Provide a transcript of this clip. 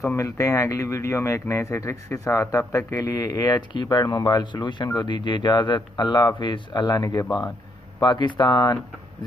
तो मिलते हैं अगली वीडियो में एक नए से ट्रिक्स के साथ। तब तक के लिए AH keypad mobile solution को दीजिए इजाज़त। अल्लाह हाफिज़, अल्लाह निगहबान, पाकिस्तान।